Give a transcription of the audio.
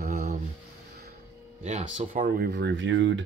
Yeah, so far we've reviewed